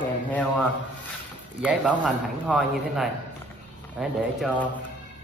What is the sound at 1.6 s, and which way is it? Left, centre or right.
A man's voice, centre.